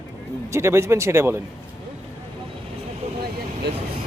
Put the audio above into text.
যেটা বেচবেন সেটাই বলেন।